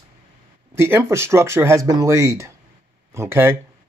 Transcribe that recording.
The infrastructure has been laid, okay?